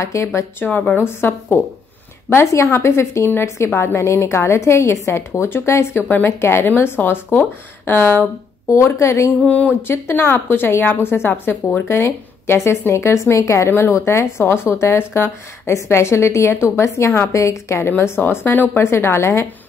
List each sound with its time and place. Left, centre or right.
0.0 s a woman's voice: left
0.7 s a woman's voice: left
1.0 s a woman's voice: left
5.9 s a woman's voice: left
6.4 s a woman's voice: left
8.6 s a woman's voice: left
9.5 s a woman's voice: left
9.8 s a woman's voice: left
13.7 s a woman's voice: left
18.8 s a woman's voice: left